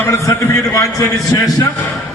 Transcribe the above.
നമ്മൾ സർട്ടിഫിക്കറ്റ് വാങ്ങിച്ചതിന് ശേഷം.